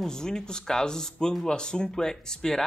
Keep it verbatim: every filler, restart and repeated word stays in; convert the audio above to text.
Os únicos casos quando o assunto é esperar.